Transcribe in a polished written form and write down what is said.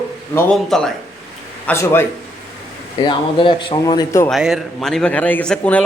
নবম তলায়। আসো ভাই, এই আমাদের এক সম্মানিত ভাইয়ের মানিব্যাগ হারাই গেছে। কোন?